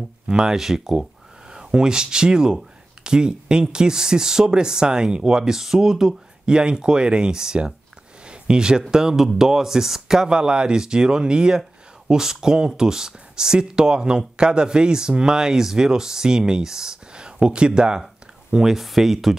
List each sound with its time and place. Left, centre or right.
0.3 s speech: centre